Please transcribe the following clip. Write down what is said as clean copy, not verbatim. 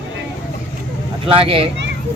అట్లాగే.